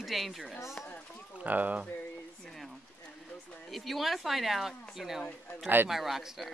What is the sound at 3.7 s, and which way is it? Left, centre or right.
Speech, centre.